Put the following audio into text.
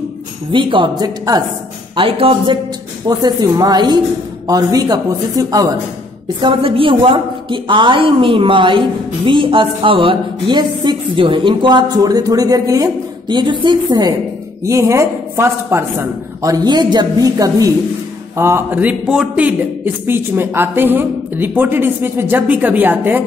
We का object अस, आई का object possessive माई और वी का पोसेसिव our. इसका मतलब ये हुआ कि I, me, my, we, us, our, ये 6 जो है इनको आप छोड़ दे थोड़ी देर के लिए। तो ये जो 6 है ये है फर्स्ट पर्सन, और ये जब भी कभी रिपोर्टेड स्पीच में आते हैं, रिपोर्टेड स्पीच में जब भी कभी आते हैं।